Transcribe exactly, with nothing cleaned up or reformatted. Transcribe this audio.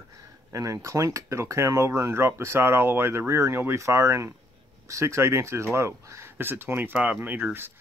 And then clink, it'll come over and drop the sight all the way to the rear, and you'll be firing six, eight inches low. It's at twenty-five meters.